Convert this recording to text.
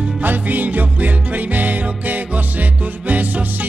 Al fin yo fui el primero que gocé tus besos.